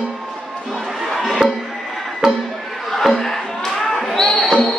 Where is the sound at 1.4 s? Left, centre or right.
Centre.